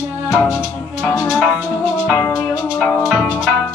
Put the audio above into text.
花を咲かそうよ。